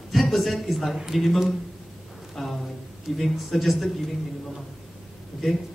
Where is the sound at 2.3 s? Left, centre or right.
Centre.